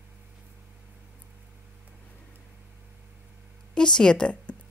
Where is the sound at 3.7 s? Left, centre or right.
Centre.